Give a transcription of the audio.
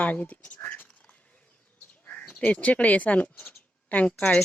ఇది తెచ్చి ఇక్కడ వేసాను టెంకాయ.